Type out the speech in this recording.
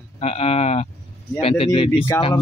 Ini ada nih bicolor.